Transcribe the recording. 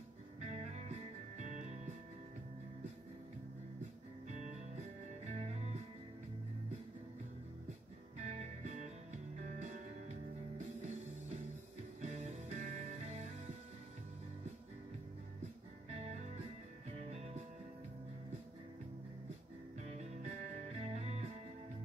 (no speech)